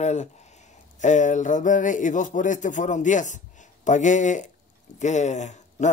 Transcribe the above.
el Raspberry y 2 por este, fueron 10. Pagué que